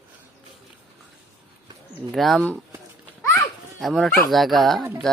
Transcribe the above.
গ্রাম এমন একটা জায়গা।